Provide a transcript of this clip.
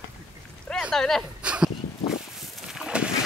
រាក់ទៅនេះ។